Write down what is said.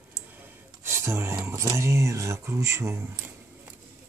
Вставляем батарею, закручиваем.